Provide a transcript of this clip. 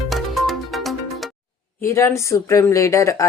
Iran supreme leader.